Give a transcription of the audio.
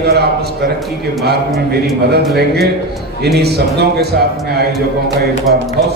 और आप उस तरक्की के मार्ग में मेरी मदद लेंगे। इन्हीं शब्दों के साथ मैं आयोजकों का एक बार बहुत।